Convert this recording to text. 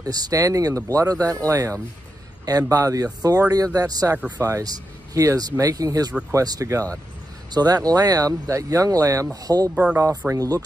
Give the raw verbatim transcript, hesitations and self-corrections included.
Is standing in the blood of that lamb, and by the authority of that sacrifice, he is making his request to God. So that lamb, that young lamb, whole burnt offering looks